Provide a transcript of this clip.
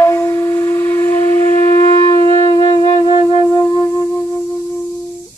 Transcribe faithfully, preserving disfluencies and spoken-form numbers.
(no speech)